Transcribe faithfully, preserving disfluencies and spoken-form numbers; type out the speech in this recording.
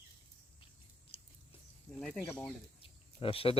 నిన్నైతే ఇంకా బాగుండేది. ఫ్రెష్.